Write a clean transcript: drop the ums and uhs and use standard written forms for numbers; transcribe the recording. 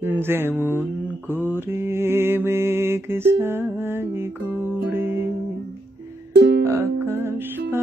যেমন করে মেঘ যায় গড়ে আকাশ।